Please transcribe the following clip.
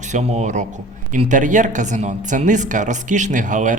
Року. Інтер'єр казино – це низка розкішних галерей.